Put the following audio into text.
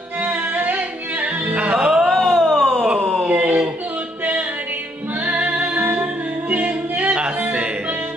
Oh. Ku terima dengan Asik.